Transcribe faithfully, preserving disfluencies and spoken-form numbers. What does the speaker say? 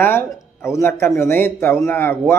A una camioneta, a una guagua.